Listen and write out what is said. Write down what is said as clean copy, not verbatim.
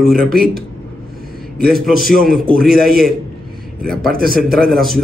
Y repito, y la explosión ocurrida ayer en la parte central de la ciudad.